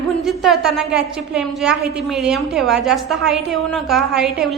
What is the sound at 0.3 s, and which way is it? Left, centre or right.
A woman's voice, centre.